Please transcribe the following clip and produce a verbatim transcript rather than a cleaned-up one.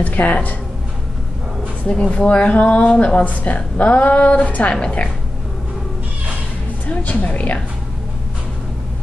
Cat is looking for a home that wants to spend a lot of time with her. Don't you, Maria?